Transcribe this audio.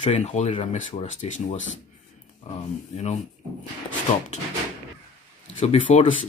Train halted at Rameswara station was, stopped. So before the